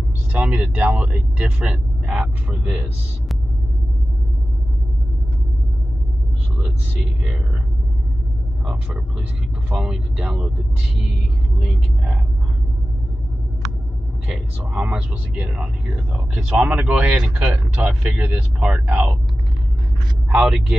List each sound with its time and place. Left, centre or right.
0.3 s speech: right
8.6 s speech: centre
11.6 s speech: centre
14.6 s speech: centre
20.2 s speech: centre